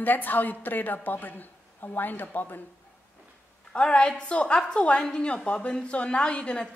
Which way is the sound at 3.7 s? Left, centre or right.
Centre.